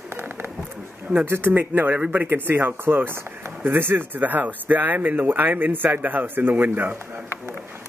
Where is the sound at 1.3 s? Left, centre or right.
Right.